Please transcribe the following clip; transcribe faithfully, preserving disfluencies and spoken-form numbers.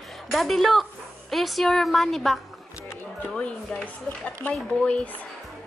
Daddy, look! Here's your money back. They're enjoying, guys. Look at my boys.